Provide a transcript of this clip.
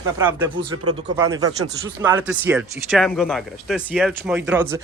Naprawdę wóz wyprodukowany w 2006, no ale to jest Jelcz i chciałem go nagrać. To jest Jelcz, moi drodzy.